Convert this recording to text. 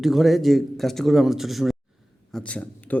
ঘরে যে কাজটি করবে আমাদের ছোটো সময়। আচ্ছা, তো।